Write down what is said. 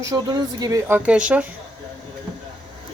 Olduğunuz gibi arkadaşlar.